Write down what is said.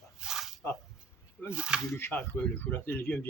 Bak. Önce gülüş ha şöyle şurası önce.